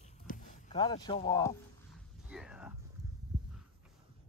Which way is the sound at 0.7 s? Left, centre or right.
Centre.